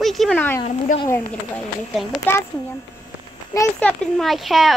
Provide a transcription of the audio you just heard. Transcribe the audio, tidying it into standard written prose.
We keep an eye on him. We don't let him get away or anything. But that's him. Next up is my cat.